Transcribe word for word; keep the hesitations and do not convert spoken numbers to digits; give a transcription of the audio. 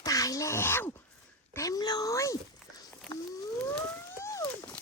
ตายแล้ว เต็มเลยอืม